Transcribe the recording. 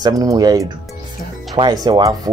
Asɛm no mu yɛ ayɛ du. Why sɛ wafo.